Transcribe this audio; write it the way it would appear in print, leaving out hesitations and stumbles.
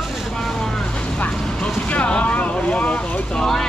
无你啊，无。